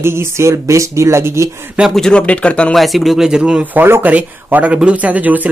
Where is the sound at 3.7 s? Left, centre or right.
Right.